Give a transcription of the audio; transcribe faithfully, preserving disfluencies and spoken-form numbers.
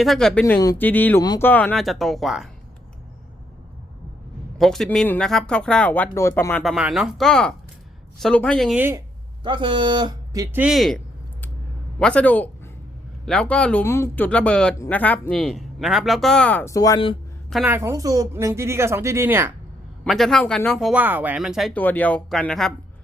ถ้าเกิดเป็น หนึ่ง จี ดี หลุมก็น่าจะโตกว่า หกสิบ มิลนะครับคร่าวๆ วัดโดยประมาณประมาณเนาะก็ สรุปให้อย่างนี้ก็คือผิดที่ วัสดุ แล้วก็หลุมจุดระเบิดนะครับนี่นะครับ แล้วก็ส่วนขนาดของลูกสูบ หนึ่ง จี ดี กับ สอง จี ดี เนี่ย มันจะเท่ากันเนาะเพราะว่าแหวนมันใช้ตัวเดียวกันนะครับ